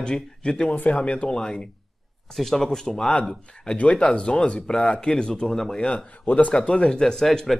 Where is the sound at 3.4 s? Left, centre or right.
Left.